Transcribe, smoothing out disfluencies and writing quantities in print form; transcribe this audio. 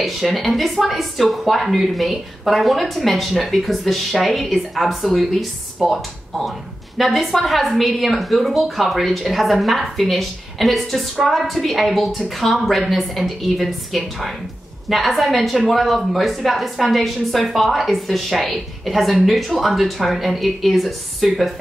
And this one is still quite new to me, but I wanted to mention it because the shade is absolutely spot on. Now this one has medium buildable coverage, it has a matte finish, and it's described to be able to calm redness and even skin tone. Now, as I mentioned, what I love most about this foundation so far is the shade. It has a neutral undertone and it is super